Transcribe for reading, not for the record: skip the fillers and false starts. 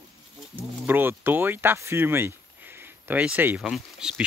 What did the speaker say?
Brotou e tá firme aí. Então é isso aí, vamos.